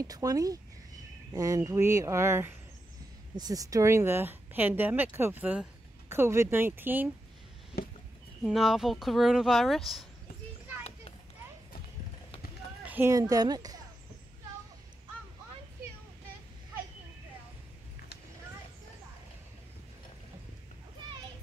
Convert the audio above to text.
20, and we are, this is during the pandemic of the COVID-19 novel coronavirus pandemic. So, onto this hiking trail. Not good. Okay.